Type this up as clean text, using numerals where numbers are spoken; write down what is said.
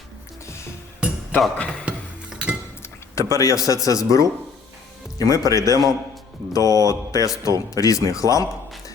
Так. Тепер я все це зберу, і ми перейдемо до тесту різних ламп.